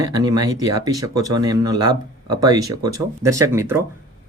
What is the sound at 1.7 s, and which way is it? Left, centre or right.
Speech, right.